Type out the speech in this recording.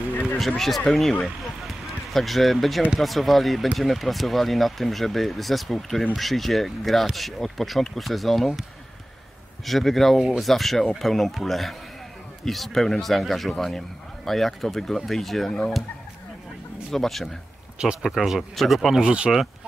Żeby się spełniły. Także będziemy pracowali nad tym, żeby zespół, którym przyjdzie grać od początku sezonu, żeby grał zawsze o pełną pulę i z pełnym zaangażowaniem. A jak to wyjdzie, no zobaczymy. Czas pokaże. Czego panu życzę.